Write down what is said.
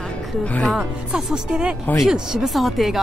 空間、さあそしてね、旧渋沢邸が。